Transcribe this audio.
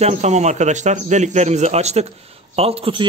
İşlem tamam arkadaşlar. Deliklerimizi açtık. Alt kutuyu